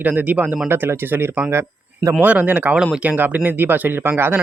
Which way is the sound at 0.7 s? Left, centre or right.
Right.